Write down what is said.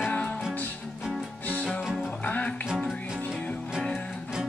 Out so I can breathe you in.